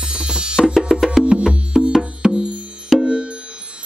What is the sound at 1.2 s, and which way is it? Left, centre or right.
Music, centre.